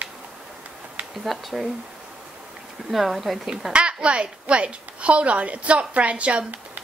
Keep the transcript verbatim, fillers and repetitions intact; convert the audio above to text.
Is that true? No, I don't think that's Ah, wait, wait, hold on. It's not French. Um,